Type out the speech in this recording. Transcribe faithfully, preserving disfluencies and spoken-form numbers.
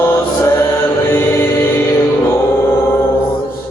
Оселилось.